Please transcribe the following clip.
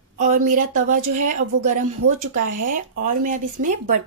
और मेरा तवा जो है अब वो गर्म हो चुका है और मैं अब इसमें बटर।